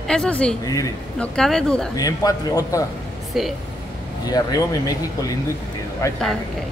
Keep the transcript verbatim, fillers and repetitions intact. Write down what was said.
Eso sí. Mire. No cabe duda. Bien patriota. Sí. Y arriba mi México lindo y querido. Ahí está. Okay.